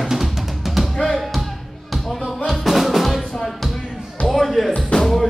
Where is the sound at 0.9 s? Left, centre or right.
Centre.